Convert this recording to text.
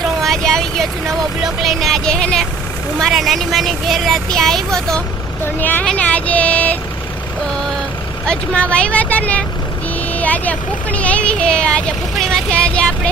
હું આજે આવી ગયો છું નવો બ્લોક લઈને. આજે હે ને હું મારા નાની માની ઘેર રાતે આવ્યો હતો, તો ત્યાં હે ને આજે અજમા વાવ્યા હતા ને, તે આજે ફૂકણી આવી છે. આજે ફૂકણીમાંથી આજે આપણે.